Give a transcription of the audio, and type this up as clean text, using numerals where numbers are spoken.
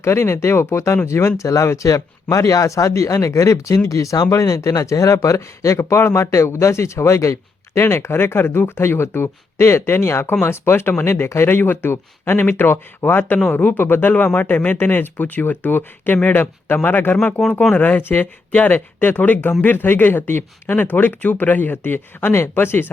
કરીને તેઓ પોતાનું જીવન ચલાવે છે. મારી આ સાદી અને ગરીબ જિંદગી સાંભળીને તેના ચહેરા પર એક પળ માટે ઉદાસી છવાઈ ગઈ. તેણે ખરેખર દુઃખ થયું હતું, તે તેની આંખોમાં સ્પષ્ટ મને દેખાઈ રહ્યું હતું. અને મિત્રો, વાતનો રૂપ બદલવા માટે મેં તેને જ પૂછ્યું હતું કે મેડમ, તમારા ઘરમાં કોણ કોણ રહે છે? ત્યારે તે થોડીક ગંભીર થઈ ગઈ હતી અને થોડીક ચૂપ રહી હતી અને પછી.